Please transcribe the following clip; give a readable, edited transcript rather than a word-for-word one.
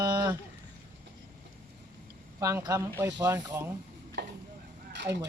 ฟังคำอวยพรของ ไอ้หมวย